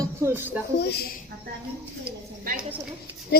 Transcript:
खुश. खुश.